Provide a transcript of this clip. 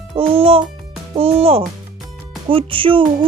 Ло, ло. Кучугур.